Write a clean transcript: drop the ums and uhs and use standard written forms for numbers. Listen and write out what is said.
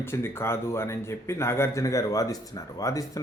కాదు అని చెప్పి నాగార్జున గారు వాదిస్తున్నారు.